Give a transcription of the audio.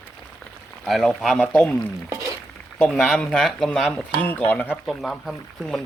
เราพามาต้มน้ำนะฮะต้มน้ำทิ้งก่อนนะครับ ต้มน้ำให้ซึ่งมัน